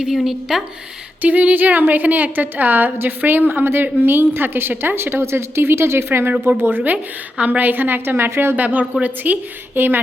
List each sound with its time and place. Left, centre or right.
0.5 s speech: centre
1.2 s a woman's voice: right
8.5 s a woman's voice: right